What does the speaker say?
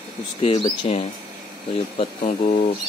उसके बच्चे हैं। तो ये पत्तों को।